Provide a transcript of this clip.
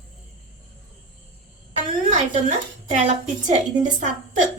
നന്നായിട്ടൊന്ന് തിളപ്പിച്ച് ഇതിന്റെ സത്ത്